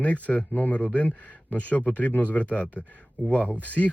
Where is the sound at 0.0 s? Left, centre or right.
Left.